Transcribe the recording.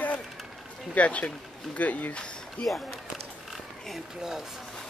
You got your good use. Yeah. And plus,